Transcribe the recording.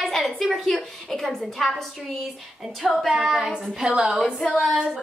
And it's super cute. It comes in tapestries and tote bags and pillows. And pillows.